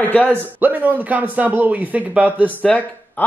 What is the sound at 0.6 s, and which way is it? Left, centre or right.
Speech, right.